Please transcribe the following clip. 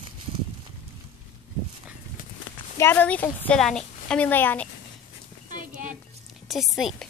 Grab a leaf and sit on it. I mean, lay on it. Hi, Dad. To sleep.